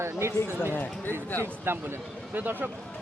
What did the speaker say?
Fix দাম, হ্যাঁ। Fix দাম বলেন। প্রিয় দর্শক।